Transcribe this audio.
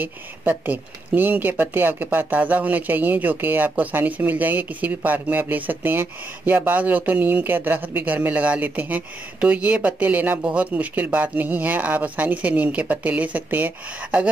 पत्ते, नीम के पत्ते आपके पास ताज़ा होने चाहिए, जो कि आपको आसानी से मिल जाएंगे, किसी भी पार्क में आप ले सकते हैं, या बाज़ लोग तो नीम के दरख्त भी घर में लगा लेते हैं। तो ये पत्ते लेना बहुत मुश्किल बात नहीं है, आप आसानी से नीम के पत्ते ले सकते हैं। अगर